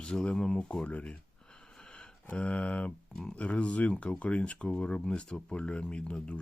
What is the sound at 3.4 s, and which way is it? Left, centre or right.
Speech, left.